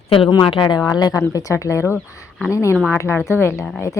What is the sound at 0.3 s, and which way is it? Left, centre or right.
Speech, left.